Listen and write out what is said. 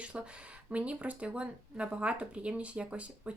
Мені просто його набагато приємніше якось.